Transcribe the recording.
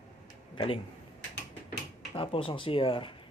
Galing. Tapos ang CR.